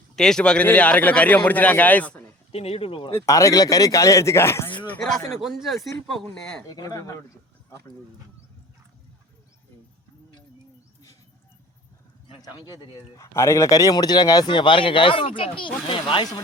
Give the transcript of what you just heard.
Taste பார்க்குறேன்னு சொல்லி அரை கிலோ கறியை முடிச்சிட்டாங்க guys. யூடியூப்ல போட. அரை கிலோ கறி காலி ஆயிடுச்சு guys. ராசனே கொஞ்சம் சிரிப்பா குண்ணே. எனக்கு சமைக்கவே தெரியாது. அரை கிலோ கறியை முடிச்சிட்டாங்க guys. நீங்க பாருங்க guys. Voice.